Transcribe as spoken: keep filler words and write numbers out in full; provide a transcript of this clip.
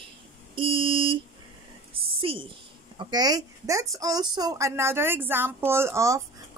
E C. Okay, that's also another example of